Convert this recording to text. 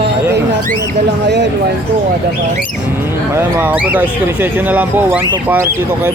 Ayan. Natin na dala ngayon, 1-2 kada pare. Ayan mga kapatid, screenshot nyo na lang po, 1 to pares dito kay